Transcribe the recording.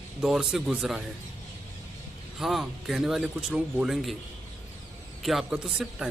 दौर से गुजरा है। हाँ, कहने वाले कुछ लोग बोलेंगे कि आपका तो सिर्फ टाइम।